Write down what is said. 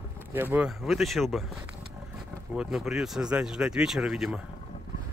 Я бы вытащил бы. Вот, но придется ждать вечера, видимо.